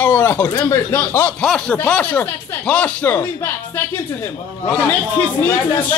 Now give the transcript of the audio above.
Power out. Remember, no. Up, posture, posture, Stack, stack, stack, stack. Posture. Don't lean back. Stack into him. Connect his knee to his